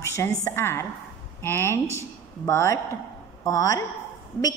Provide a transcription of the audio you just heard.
Options are and, but, or.